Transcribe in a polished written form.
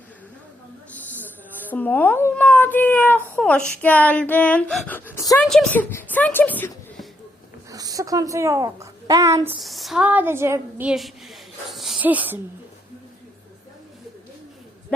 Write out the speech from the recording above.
Small Nadi'ye hoş geldin. Sen kimsin? Sen kimsin? Sıkıntı yok. Ben sadece bir sesim.